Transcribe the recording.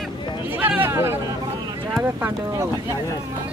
जाबे पांडु।